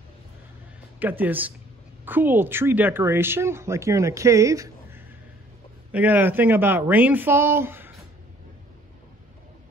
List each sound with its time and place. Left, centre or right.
0.9 s a woman's voice: centre